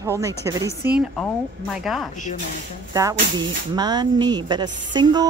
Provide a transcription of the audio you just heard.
Whole nativity scene. Oh my gosh. Could you imagine? That would be money. But a single